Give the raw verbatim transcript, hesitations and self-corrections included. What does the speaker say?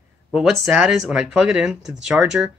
But what's sad is when I plug it in to the charger,